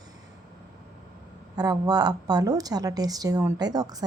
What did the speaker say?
రవ్వ అప్పాలు చాలా టేస్టీగా ఉంటాయి. ఒకసారి.